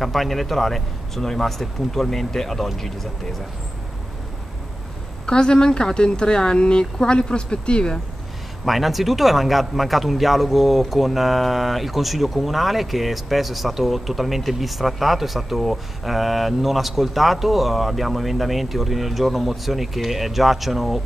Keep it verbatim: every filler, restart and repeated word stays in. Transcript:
Campagna elettorale sono rimaste puntualmente ad oggi disattese. Cosa è mancato in tre anni? Quali prospettive? Ma innanzitutto è mancato un dialogo con eh, il Consiglio Comunale, che spesso è stato totalmente bistrattato, è stato eh, non ascoltato. Eh, abbiamo emendamenti, ordini del giorno, mozioni che eh, giacciono.